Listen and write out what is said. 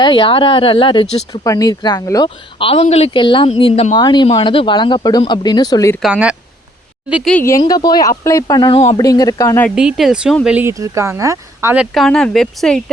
யார் யாரெல்லாம் ரெஜிஸ்டர் பண்ணியிருக்கிறாங்களோ அவங்களுக்கெல்லாம் இந்த மானியமானது வழங்கப்படும் அப்படின்னு சொல்லியிருக்காங்க. இதுக்கு எங்கே போய் அப்ளை பண்ணணும் அப்படிங்கிறதுக்கான டீட்டெயில்ஸையும் வெளியிட்டிருக்காங்க. அதற்கான வெப்சைட்டு.